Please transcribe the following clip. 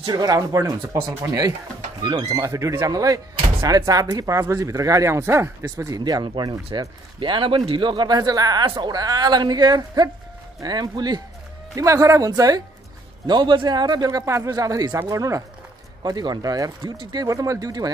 छिटो गरेर आउनुपर्ने हुन्छ पसल पनि है, ढिलो हुन्छ मलाई फेरि ड्युटी जानलाई। 4:30देखि 5 बजीभित्र गाडी आउँछ, त्यसपछि हिँडिहाल्नु पर्ने हुन्छ यार। बिहान पनि ढिलो गर्दाखेरि चाहिँ लास्ट औडा लाग्ने क्या यार, हेट एम्पुली दिमाग खराब हुन्छ है। 9 बजे आएर बेलुका 5 बजी जाँदाखेरि हिसाब गर्नु न कति घन्टा यार ड्युटी। त्यही भएर त मैले ड्युटी भने।